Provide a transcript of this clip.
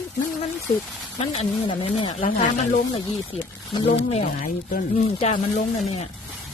มันสุกมันอันนี้นะแม่แม่ราคามันลงละ20มันลงแล้ว หลายอยู่ต้น อืมจ้ามันลงนะแม่